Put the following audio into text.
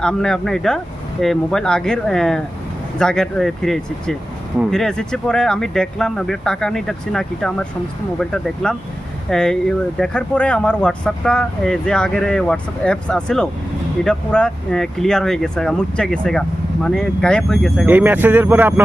আপনি এটা মোবাইল আগের জায়গায় ফিরে এসেছে। ফিরে এসেছে পরে আমি দেখলাম, আমি টাকা নিয়ে দেখছি না কিটা, আমার সমস্ত মোবাইলটা দেখলাম। দেখার পরে আমার হোয়াটসঅ্যাপটা, যে আগের হোয়াটসঅ্যাপ অ্যাপস আছিল, এটা পুরা ক্লিয়ার হয়ে গেছে গা, মুচ্চা গেছে গা, মানে গায়েব হয়ে গেছে গা। এই মেসেজের পরে আপনার।